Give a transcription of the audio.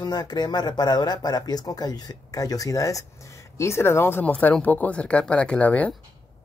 Una crema reparadora para pies con callosidades y se las vamos a mostrar un poco, acercar para que la vean.